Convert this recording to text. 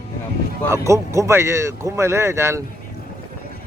เอาคุ้มไปคุ้มไปเลยอาจารย์